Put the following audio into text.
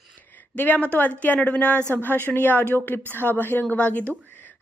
ದಿವ್ಯಾ ಮತ್ತು ಆದಿತ್ಯ ನಡುವಿನ ಸಂಭಾಷಣೆಯ ಆಡಿಯೋ ಕ್ಲಿಪ್ ಸಹ ಬಹಿರಂಗವಾಗಿದ್ದು,